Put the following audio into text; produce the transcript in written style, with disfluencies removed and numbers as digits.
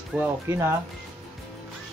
Po, okay na.